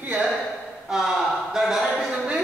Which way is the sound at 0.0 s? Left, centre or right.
Right.